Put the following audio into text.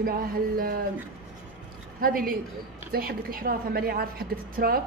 جماعة هذه اللي زي حقة الحرافة، ماني عارفة حقة التراب.